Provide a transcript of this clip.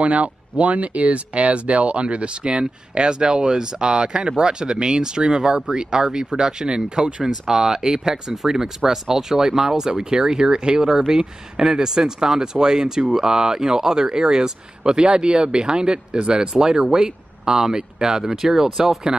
Point out, one is Azdel Under the Skin. Azdel was kind of brought to the mainstream of RV production in Coachman's Apex and Freedom Express ultralight models that we carry here at Haylett RV, and it has since found its way into you know, other areas. But the idea behind it is that it's lighter weight. The material itself